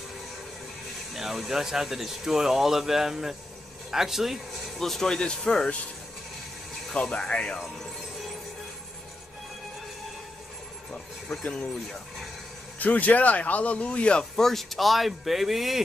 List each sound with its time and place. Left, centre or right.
1.1 s speech: centre
4.7 s speech: centre
6.9 s speech: centre
12.7 s speech: left
14.4 s speech: centre